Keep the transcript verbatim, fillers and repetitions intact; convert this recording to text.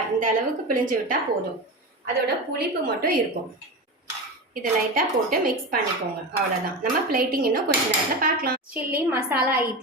இந்த அளவுக்கு பிழிஞ்சு விட்டால் போதும். அதோட புளிப்பு மட்டும் இருக்கும். இதை லைட்டாக போட்டு மிக்ஸ் பண்ணிக்கோங்க. அவ்வளோதான். நம்ம பிளேட்டிங் இன்னும் கொஞ்ச நேரத்தில் பார்க்கலாம். சில்லி மசாலா இட்லி.